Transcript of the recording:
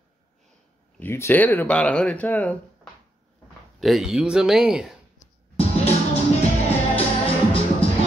You said it about 100 times that you's a man.